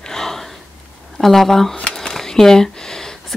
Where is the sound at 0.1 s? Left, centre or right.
Centre.